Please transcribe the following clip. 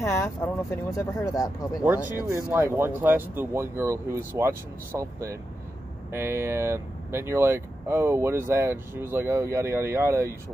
Half. I don't know if anyone's ever heard of that. Probably not. Weren't you in like one class with the one girl who was watching something, and then you're like, oh, what is that? And she was like, oh, yada, yada, yada. You should